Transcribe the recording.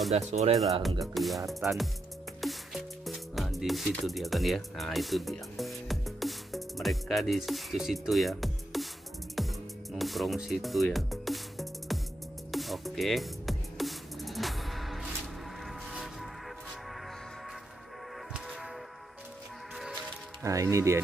Udah sore lah, nggak kelihatan. Nah, di situ dia kan ya. Nah, itu dia. Mereka di situ-situ ya, nongkrong situ ya. Oke. Nah, ini dia.